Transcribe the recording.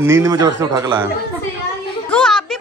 नींद में जोर से उठा के लाया। आप भी।